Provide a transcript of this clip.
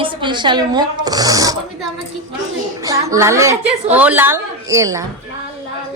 Special মুখ। লালে ও লাল, এ লাল।